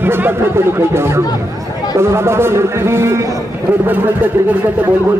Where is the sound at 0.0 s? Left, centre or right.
Right.